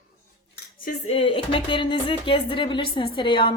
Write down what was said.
Siz ekmeklerinizi gezdirebilirsiniz tereyağını.